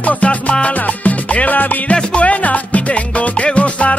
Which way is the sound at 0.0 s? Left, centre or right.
Left.